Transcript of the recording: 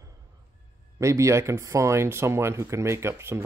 Maybe I can find someone who can make up some